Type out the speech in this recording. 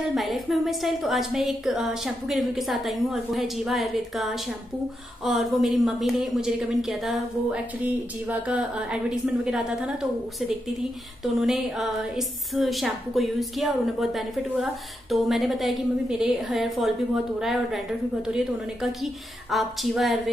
My life में my style. तो आज मैं एक शैम्पू के रिव्यू के साथ आई हूँ और वो है जीवा आयुर्वेद का शैम्पू। और वो मेरी मम्मी ने मुझे रिकमेंड किया था। वो एक्चुअली जीवा का एडवर्टीजमेंट वगैरह आता था ना, तो उसे देखती थी, तो उन्होंने इस शैम्पू को यूज़ किया और उन्हें बहुत बेनिफिट हुआ। तो मैंने बताया कि मम्मी मेरे हेयर फॉल भी बहुत हो रहा है और डैंड्रफ भी बहुत हो रही है, तो उन्होंने कहा कि आप जीवा आयुर्वेद।